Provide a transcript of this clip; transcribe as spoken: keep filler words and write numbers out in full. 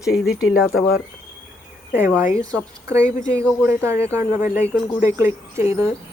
ചെയ്തിട്ടില്ലാത്തവർ ദയവായി സബ്സ്ക്രൈബ് ചെയ്യുക. കൂടെ താഴെ കാണുന്ന ബെല്ലൈക്കൺ കൂടെ ക്ലിക്ക് ചെയ്ത്.